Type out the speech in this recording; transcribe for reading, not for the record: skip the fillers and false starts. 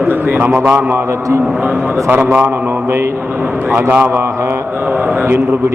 ரமதான் மாதத்தின் ஃபர்லான நோன்பை அதாவாக இன்று.